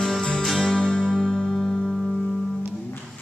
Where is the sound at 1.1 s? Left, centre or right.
Centre.